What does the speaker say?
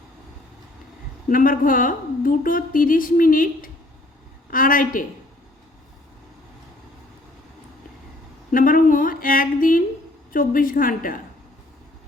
Number ঘ, 2টো 30 minute 2:30। Number ঙ, একদিন 24 ঘন্টা।